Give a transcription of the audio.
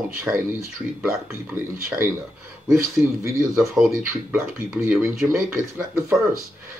Chinese treat black people in China. We've seen videos of how they treat black people here in Jamaica. It's not the first.